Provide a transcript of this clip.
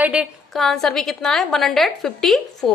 8 का आंसर भी कितना है 154।